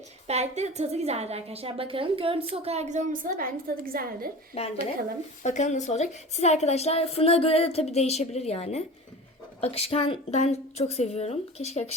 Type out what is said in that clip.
Belki de tadı güzeldir arkadaşlar. Bakalım. Görüntüsü o kadar güzel olmasa da bence tadı güzeldir. Bence de. Bakalım. Bakalım nasıl olacak. Siz arkadaşlar fırına göre de tabii değişebilir yani. Akışkan ben çok seviyorum. Keşke akışkan.